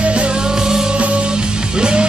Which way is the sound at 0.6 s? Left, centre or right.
Right.